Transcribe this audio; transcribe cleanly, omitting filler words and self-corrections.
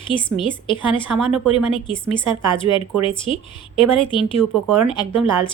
কিশমিশ। এখানে সামান্য পরিমাণে কিশমিশ আর কাজু অ্যাড করেছি। এবারে তিনটি উপকরণ একদম লালচে।